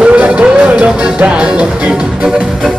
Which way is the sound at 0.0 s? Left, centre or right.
Right.